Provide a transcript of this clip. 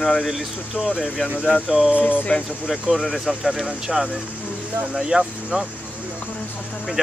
Dell'istruttore vi hanno dato, penso pure correre, saltare, lanciare, nella IAF, no? Quindi